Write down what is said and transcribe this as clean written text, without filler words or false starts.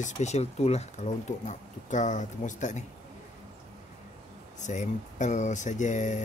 Special tool lah kalau untuk nak tukar thermostat ni. Sampel saja.